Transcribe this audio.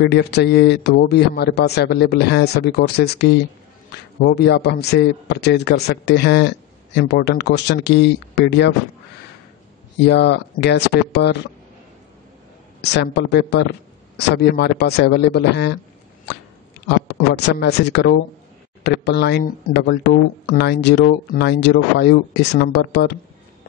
PDF चाहिए तो वो भी हमारे पास अवेलेबल हैं सभी कोर्सेज़ की, वो भी आप हमसे परचेज कर सकते हैं। इम्पोर्टेंट क्वेश्चन की PDF या gas paper, sample paper सभी हमारे पास अवेलेबल हैं। आप व्हाट्सएप मैसेज करो 9992290905 इस नंबर पर।